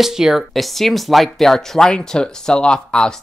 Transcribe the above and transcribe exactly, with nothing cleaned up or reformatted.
This year, it seems like they are trying to sell off Alex.